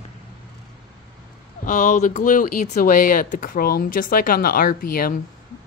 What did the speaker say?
Oh, the glue eats away at the chrome, just like on the RPM.